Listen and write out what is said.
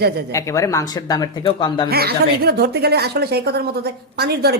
একেবারে মাংসের দামের থেকেও কম দামে হয়ে যাবে। আসলে এগুলো ধরতে গেলে আসলে সেই কথার মতো যে পানির দরে।